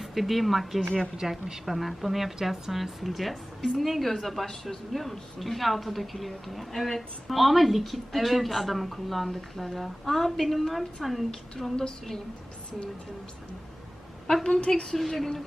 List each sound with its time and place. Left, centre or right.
0.0 s a woman's voice: centre
14.4 s a woman's voice: left
14.9 s a woman's voice: centre